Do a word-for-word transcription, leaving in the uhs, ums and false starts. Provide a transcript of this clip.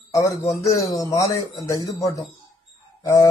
அவருக்கு வந்து மாலை அந்த இது போட்டோம்.